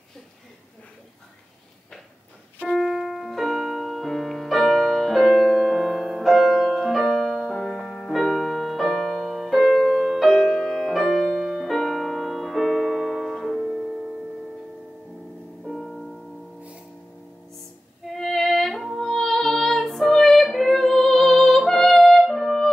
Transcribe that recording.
Speranza è più.